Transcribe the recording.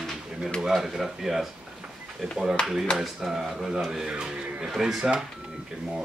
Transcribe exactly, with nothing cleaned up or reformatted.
En primer lugar, gracias eh, por acudir a esta rueda de, de prensa eh, que hemos